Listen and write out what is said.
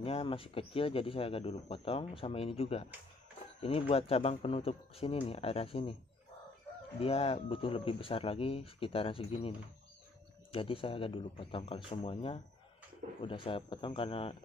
Masih kecil, jadi saya agak dulu potong. Sama ini juga, ini buat cabang penutup sini nih, area sini dia butuh lebih besar lagi, sekitaran segini nih. Jadi saya agak dulu potong. Kalau semuanya udah saya potong karena